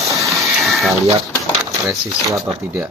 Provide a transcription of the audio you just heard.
Kita lihat presisi atau tidak.